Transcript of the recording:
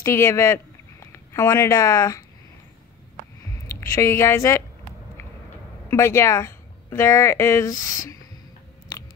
Divot. I wanted to show you guys it. But yeah, there is.